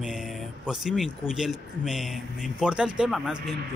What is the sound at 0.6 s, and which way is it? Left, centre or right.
Speech, centre.